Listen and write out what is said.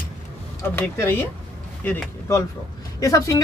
अब देखते रहिए, ये देखिए डॉल फ्रॉक, ये सब सिंगल।